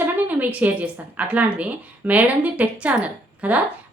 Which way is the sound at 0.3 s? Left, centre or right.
Right.